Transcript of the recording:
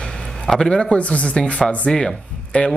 A primeira coisa que vocês têm que fazer é